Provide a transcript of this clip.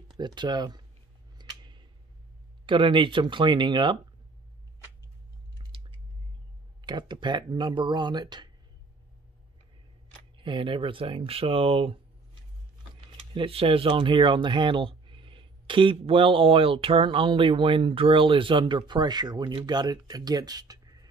That's gonna need some cleaning up. Got the patent number on it and everything. So, and it says on here on the handle, keep well oiled, turn only when drill is under pressure, when you've got it against.